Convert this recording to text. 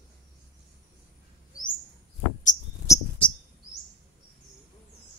(no speech)